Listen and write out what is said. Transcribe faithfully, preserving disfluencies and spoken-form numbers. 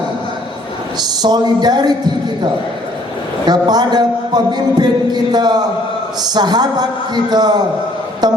Solidariti kita kepada pemimpin kita, sahabat kita.